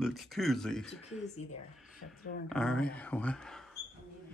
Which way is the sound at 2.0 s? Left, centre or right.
Left.